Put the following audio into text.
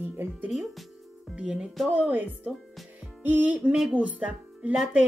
El trío viene todo esto y me gusta la tela.